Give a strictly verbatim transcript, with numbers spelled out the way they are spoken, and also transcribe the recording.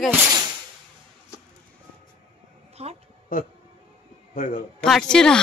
ফাটছে না।